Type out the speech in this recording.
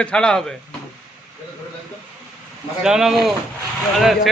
ছাড়া হবে। যাও না গো। আরে।